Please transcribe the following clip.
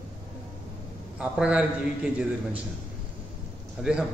അപ്രകാരം ജീവിക്കുകയും ചെയ്തൊരു മനുഷ്യനാണ് അദ്ദേഹം.